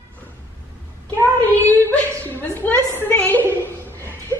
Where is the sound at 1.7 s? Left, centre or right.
Left.